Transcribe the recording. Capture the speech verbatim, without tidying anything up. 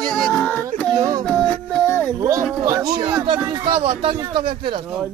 Nie, nie, no. Ogólnie tak została, tak została jak teraz, no.